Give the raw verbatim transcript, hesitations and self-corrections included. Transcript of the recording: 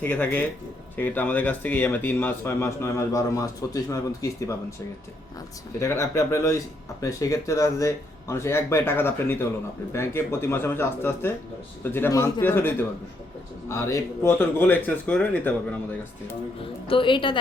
থেকে থাকে, সেক্ষেত্রে আমাদের কাছ থেকে ইএমআই তিন মাস, ছয় মাস, নয় মাস, বারো মাস, ছত্রিশ মাস পর্যন্ত কিস্তি পাবেন সেক্ষেত্রে। আচ্ছা। সেটা আপনি আপনার হলো আপনি সেক্ষেত্রে দেখা যাচ্ছে যে মানুষের এক বাই টাকা আপনি নিতে হলো না, আপনি ব্যাংকে প্রতি মাসে মাসে আস্তে আস্তে তো যেটা মান্থলি আছে ওটা দিতে পারবেন। আর এই পুরাতন গোল্ড এক্সচেঞ্জ করে নিতে পারবেন আমাদের কাছ থেকে। তো এটা।